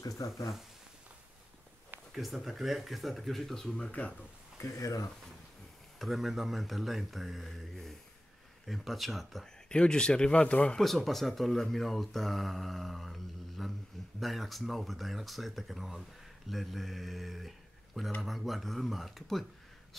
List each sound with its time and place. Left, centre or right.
2.1 s speech: centre
4.6 s speech: left
5.9 s speech: centre
9.7 s speech: centre
10.8 s speech: centre